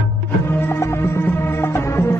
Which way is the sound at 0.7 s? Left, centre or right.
Left.